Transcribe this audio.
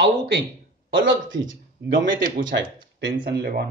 આવું કંઈક અલગથી જ ગમે તે પૂછાય, ટેન્શન લેવાનું.